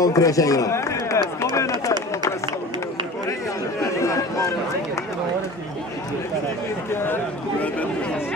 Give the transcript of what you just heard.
De tre tjejerna.